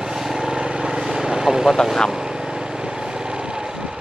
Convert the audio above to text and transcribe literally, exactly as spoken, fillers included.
Không có tầng hầm.